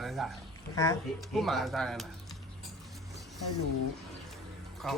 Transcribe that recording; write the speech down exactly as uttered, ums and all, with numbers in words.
ฮะ ผู้หมาใส่น่ะ ไม่รู้